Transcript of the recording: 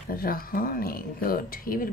Rahane. Good. He will.